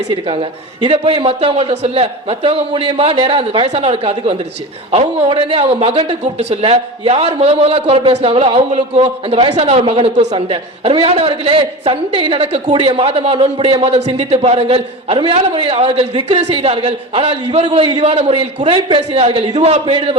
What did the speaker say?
பேசியிருக்காங்க. இதை போய் மற்றவங்கள்ட்ட சொல்ல, மற்றவங்க மூலியமா நேரா அந்த வயசானவருக்கு அதுக்கு வந்துருச்சு. அவங்க உடனே அவங்க மகன்கிட்ட கூப்பிட்டு சொல்ல, யார் முதல்ல குறை பேசினாங்களோ அவங்களுக்கும் அந்த வயசான மகனுக்கும் சண்டை. அருமையானவர்களே, சண்டை நடக்கக்கூடிய மாதமா நோன்புடைய மாதம்? சிந்தித்து பாருங்கள். அருமையான முறையில் அவர்கள் திக்ரு செய்தார்கள். ஆனால் இவர்களோ இழிவான முறையில் குறை பேசினார்கள். இதுவா பேணுதல்?